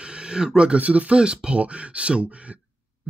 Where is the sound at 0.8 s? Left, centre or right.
Right.